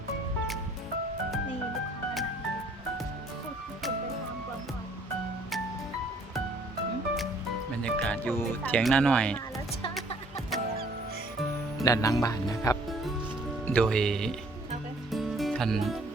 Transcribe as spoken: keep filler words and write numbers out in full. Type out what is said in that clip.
นี่ลูกค้านะ คุณผมไปตามความรอย บรรยากาศอยู่เถียงนาหน่อย มาแล้วจ้า ด้านหลังบ้านนะครับ โดย ท่าน